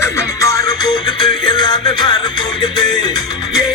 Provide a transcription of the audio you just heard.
மாற போகுது, எல்லாமே மாற போகுது.